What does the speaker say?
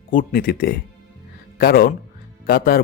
কূটনীতিতে। কারণ কাতার।